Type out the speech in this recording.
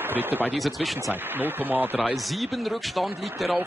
Dritter bei dieser Zwischenzeit. 0,37 Rückstand liegt er auch.